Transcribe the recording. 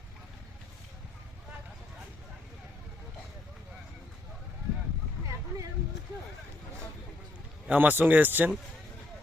আমার সঙ্গে এসছেন।